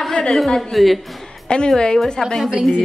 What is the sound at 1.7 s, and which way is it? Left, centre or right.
Speech, centre.